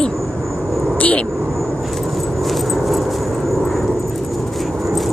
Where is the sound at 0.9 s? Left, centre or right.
Left.